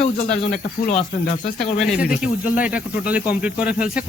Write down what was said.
উজ্জ্বলদার জন্য একটা full watch time দেওয়ার চেষ্টা করবেন। এই দেখি উজ্জ্বলদা এটা টোটালি কমপ্লিট করে ফেলছে।